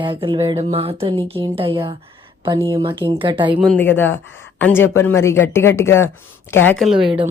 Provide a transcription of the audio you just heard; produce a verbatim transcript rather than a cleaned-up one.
కేకలు వేయడం, మాతో నీకేంటయ్యా పని, మాకు ఇంకా టైం ఉంది కదా అని చెప్పని మరి గట్టి గట్టిగా కేకలు వేయడం.